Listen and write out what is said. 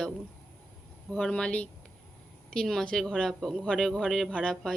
ঘর মালিক 3 মাসের ঘরের ভাড়া পায়।